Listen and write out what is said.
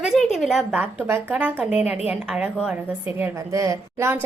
விஜய் டிவில back to back Kana Kandena and Azhago Azhagu serial வந்து launch.